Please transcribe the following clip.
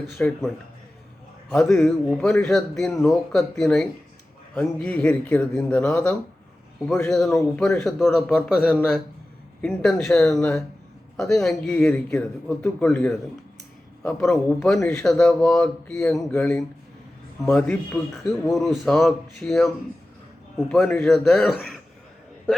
Statement. அது உபனிஷத்தின் நோக்கத்தினை அங்கீகரிக்கிறது. இந்த நாதம் உபனிஷத்தோட பர்பஸ் என்ன, இன்டென்ஷன் என்ன, அதை அங்கீகரிக்கிறது, ஒத்துக்கொள்கிறது. அப்புறம் உபனிஷத வாக்கியங்களின் மதிப்புக்கு ஒரு சாட்சியம். உபனிஷத.